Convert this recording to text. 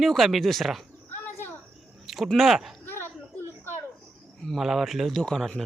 नेऊ का मी दुसरा? आणा जावा. कुठनं? घरातनं कुलूप काढून. मला वाटलं दुकानातनं.